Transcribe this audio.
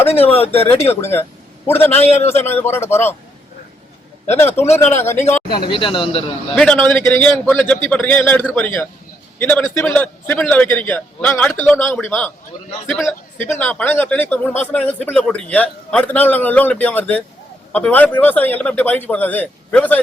அப்படின்னு ரேட்டிங்ல கொடுங்க. கொடுத்தா நாங்க ஏன் விவசாயம் நாங்க போராட போறோம்? என்ன 90 நாளாங்க நீங்க வீட்டாண்ட வந்துடுறாங்களா? வீட்டாண்ட வந்து நிக்கிறீங்க, எங்க பொருளை ஜப்தி பண்றீங்க, எல்லாம் எடுத்துட்டு போறீங்க. என்ன பண்ண சிபில்ல வைக்கிறீங்க. நாங்க அடுத்த லோன் வாங்க முடியுமா? சிபில் நான் பணம் கட்டல, இப்ப 3 மாசமா நாங்க சிபில்ல போடுறீங்க. அடுத்த நாள் நாங்க லோன் எப்படி வாங்குறது? அப்ப விவசாயம் எல்லாமே எப்படி பயிற்சி போறது? விவசாய.